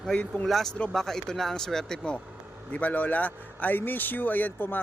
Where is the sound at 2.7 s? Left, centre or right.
Left.